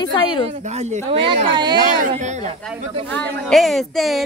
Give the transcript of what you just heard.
Cyrus. Me voy a caer. Este.